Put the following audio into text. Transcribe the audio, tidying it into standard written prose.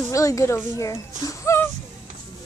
Really good over here.